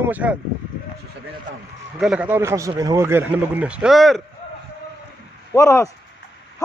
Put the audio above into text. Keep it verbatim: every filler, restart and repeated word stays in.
شحال؟ خمسة وسبعين عطاهم. قال لك عطاوني خمسة وسبعين، هو قال إحنا ما قلناش. اير وراها.